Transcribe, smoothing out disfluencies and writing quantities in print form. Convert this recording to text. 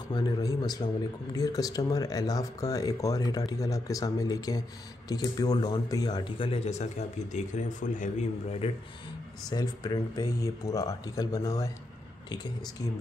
रहीम, अस्सलाम वालेकुम। Dear customer, एलाफ का एक और हिट आर्टिकल आपके सामने लेके आए। ठीक है, प्योर लॉन पे ये आर्टिकल है, जैसा कि आप ये देख रहे हैं, full heavy embroidered self print पे ये पूरा आर्टिकल बना हुआ है। ठीक है, इसकी।